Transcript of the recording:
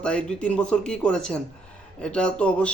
এই 2-3 বছর কি করেছেন এটা তো অবশ্যই।